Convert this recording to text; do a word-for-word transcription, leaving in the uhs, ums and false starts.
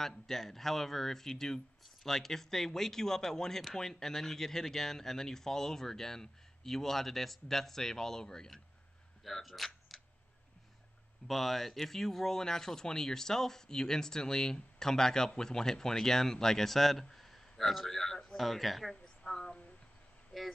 Dead. However, if you do, like, if they wake you up at one hit point and then you get hit again and then you fall over again, you will have to death, death save all over again. Gotcha. But if you roll a natural twenty yourself, you instantly come back up with one hit point again, like I said. Gotcha, yeah. But wait, wait, Okay. Curious, um, is.